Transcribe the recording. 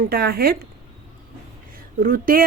आहेत. ऋते.